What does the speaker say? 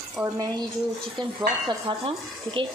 और मैंने ये जो चिकन ब्रॉथ रखा था, ठीक है।